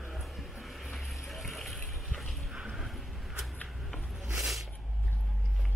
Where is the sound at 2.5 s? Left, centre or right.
Centre.